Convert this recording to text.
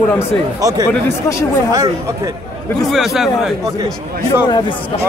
What I'm saying. Okay. But the discussion we're having. Okay. The discussion we're having is you don't want to have this discussion.